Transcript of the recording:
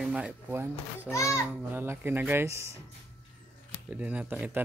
F1. So malalaki na guys. Pwede na itong itanim.